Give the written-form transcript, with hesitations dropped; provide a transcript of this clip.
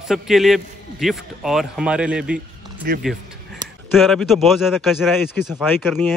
सबके लिए गिफ्ट और हमारे लिए भी गिफ्ट। तो यार अभी तो बहुत ज़्यादा कचरा है, इसकी सफाई करनी है।